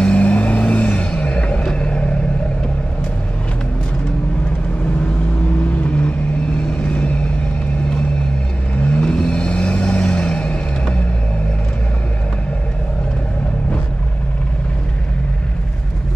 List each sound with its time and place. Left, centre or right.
0.0 s music: left
5.6 s vehicle: left
8.7 s vehicle: left
9.0 s vehicle: centre